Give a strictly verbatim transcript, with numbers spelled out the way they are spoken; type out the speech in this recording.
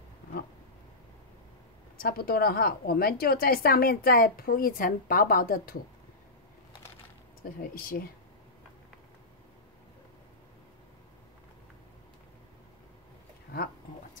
好，差不多了哈，我们就在上面再铺一层薄薄的土，这还有一些。好，我